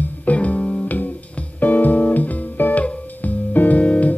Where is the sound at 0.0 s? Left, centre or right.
Left.